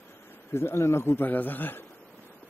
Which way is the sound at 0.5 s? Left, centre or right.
Left.